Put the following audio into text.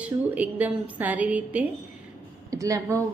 એકદમ સારી રીતે, એટલે આપણો.